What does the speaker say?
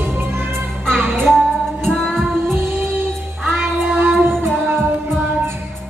I love mommy, I love so much.